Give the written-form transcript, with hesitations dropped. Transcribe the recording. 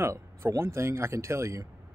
For one thing, I can tell you,